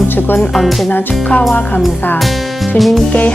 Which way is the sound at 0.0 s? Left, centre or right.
Left.